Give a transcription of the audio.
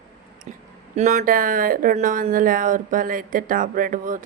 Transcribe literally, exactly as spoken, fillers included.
నూట రెండు వందల యాభై రూపాయలు అయితే టాప్ రేట్ పోతుంది.